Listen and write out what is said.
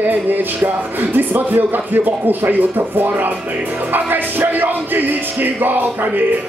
Коленечках и смотрел, как его кушают вороны. А Кощей он яички иголками.